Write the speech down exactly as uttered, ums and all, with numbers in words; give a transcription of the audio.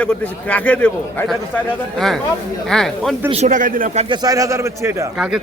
করতেছি, কাকে দেবো? এই দেখো চার হাজার হ্যাঁ হ্যাঁ উনত্রিশশো টাকায় দিলাম, কালকে চার হাজার বেচছি এটা। কালকে।